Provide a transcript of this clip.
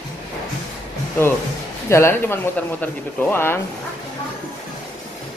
Tuh, jalannya cuma muter-muter gitu doang.